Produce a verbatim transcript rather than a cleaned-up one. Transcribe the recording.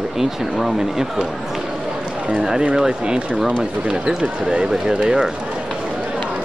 Ancient Roman influence. And I didn't realize the ancient Romans were going to visit today, but here they are.